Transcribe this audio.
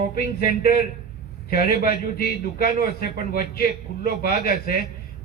Shopping centre ચારે બાજુથી દુકાનો હશે, પણ વચ્ચે ખુલ્લો ભાગ હશે.